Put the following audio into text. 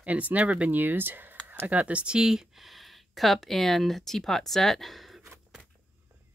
And it's never been used. I got this tea cup and teapot set.